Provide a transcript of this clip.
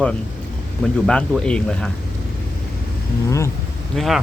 คนเหมือนอยู่บ้านตัวเองเลยค่ะ นี่ค่ะ